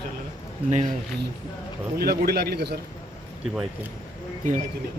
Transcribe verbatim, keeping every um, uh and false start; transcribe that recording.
नाही. मुलीला गोळी लागली का सर? ती माहिती नाही. ते. माहिती नाही.